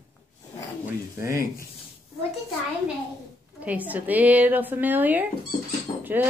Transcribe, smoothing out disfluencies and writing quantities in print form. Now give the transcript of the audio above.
What do you think? What did I make? Tastes a little familiar. Just